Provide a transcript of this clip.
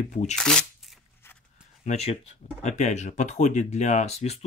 Липучки. Значит, опять же, подходит для свистульки.